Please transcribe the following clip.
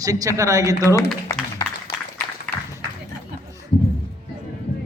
ಶಿಕ್ಷಕರಾಗಿದ್ದರು.